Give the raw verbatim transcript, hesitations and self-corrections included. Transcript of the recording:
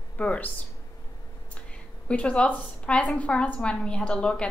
Burrs. Which was also surprising for us when we had a look at.